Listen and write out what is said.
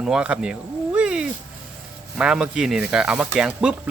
นัวครับนี่อุ้ย มาเมื่อกี้นี่ก็เอามาแกงปุ๊บ